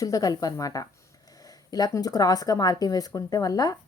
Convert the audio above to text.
కలిపి అనమాట. ఇలా కొంచెం క్రాస్గా మార్కింగ్ వేసుకుంటే వల్ల.